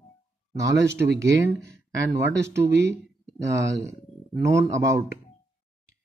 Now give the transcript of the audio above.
Knowledge to be gained and what is to be known about.